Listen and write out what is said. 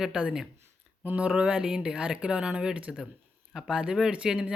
കേട്ടോ അതിന്. 300 രൂപ വിലയുണ്ട്. 1/2 കിലോനാണ് മേടിച്ചത്. അപ്പോൾ അത് മേടിച്ച് കഴിഞ്ഞിട്ട്.